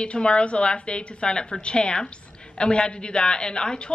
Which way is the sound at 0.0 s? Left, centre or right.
Left.